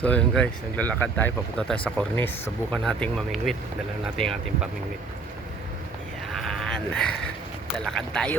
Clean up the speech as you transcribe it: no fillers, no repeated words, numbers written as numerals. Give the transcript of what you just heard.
So yun guys, naglalakad tayo, papunta tayo sa Corniche. Subukan nating mamingwit. Dala natin ang ating pamingwit. Yan. Lalakad tayo.